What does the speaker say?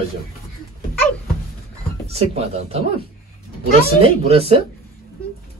Babacığım. Sıkmadan, tamam. Burası ne? Burası?